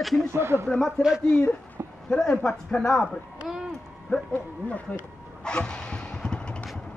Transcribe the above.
C'est une chose vraiment très dure, très impraticable. Très.